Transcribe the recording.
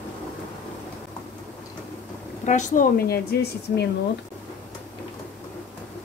Прошло у меня 10 минут.